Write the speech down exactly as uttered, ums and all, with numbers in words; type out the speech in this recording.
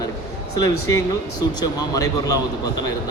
சில விஷயங்கள் சூட்சமாக மறைபொருளாக வந்து பார்த்தோன்னா இருந்தால்.